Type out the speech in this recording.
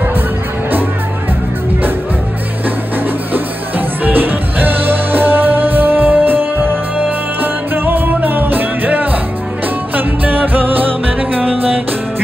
I said I never, no, no, yeah, I never met a girl like